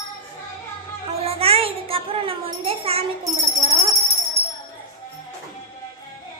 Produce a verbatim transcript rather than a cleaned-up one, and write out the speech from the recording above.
அவ்வளோதான். இதுக்கப்புறம் நம்ம வந்து சாமி கும்பிட போகிறோம்.